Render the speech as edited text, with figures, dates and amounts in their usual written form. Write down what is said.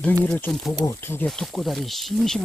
능이를 좀 보고 두 개 두 꼬다리 싱싱.